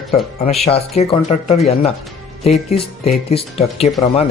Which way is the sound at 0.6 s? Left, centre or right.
Centre.